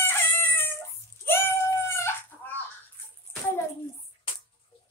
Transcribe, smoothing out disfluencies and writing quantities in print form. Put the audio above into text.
Yeah! I love these.